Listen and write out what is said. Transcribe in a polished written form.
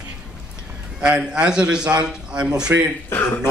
And as a result, I'm afraid the